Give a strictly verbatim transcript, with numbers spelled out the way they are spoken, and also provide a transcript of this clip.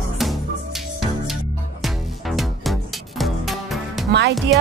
My dear.